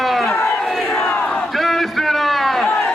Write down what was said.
Jai Sriram.